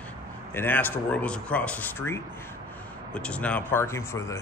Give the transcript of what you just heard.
And Astroworld was across the street, which is now parking for the